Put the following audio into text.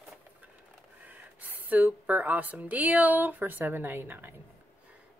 Super awesome deal for $7.99.